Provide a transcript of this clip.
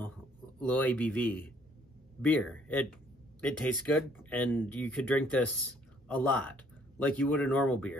Low ABV beer. It tastes good, and you could drink this a lot, like you would a normal beer.